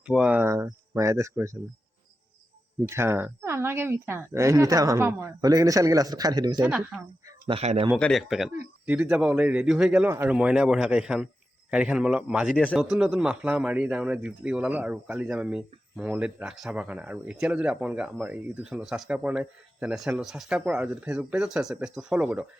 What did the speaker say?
পোৱা মায়ে টেষ্ট কৰিছে। মিঠা। নালাগে মিঠা। এই মিঠা মানুহ। মই। হ'লে কিন্তু চাল গিলাচত খাই থৈ দিম। নাখাওঁ। নাখায় নাই, মোকে দি এক পেকেট। ডিউটিত যাব ওলাই ৰেডি হৈ গ'লো আৰু মইনা বঢ়িয়াকৈ এইখন গাড়ীখন অলপ মাজি দি আছে। নতুন নতুন মাফলা মাৰি তাৰমানে ডিউটি ওলালোঁ আৰু কালি যাম আমি মঙলদৈত ৰাস চাবৰ কাৰণে। আৰু এতিয়ালৈ যদি আপোনালোকে আমাৰ এই ইউটিউব চেনেলটো ছাবস্ক্ৰাইব কৰা নাই, তেনে চেনেলটো ছাবস্ক্ৰাইব কৰা আৰু যদি ফেচবুক পেজত চাই আছে, পেজটো ফ'ল' কৰি দিয়ক।